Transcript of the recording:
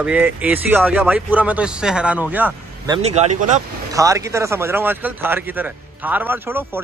अब ये एसी आ गया भाई पूरा, मैं तो इससे हैरान हो गया। मैं अपनी गाड़ी को ना थार की तरह समझ रहा हूँ आजकल, थार की तरह। थार वार छोड़ो,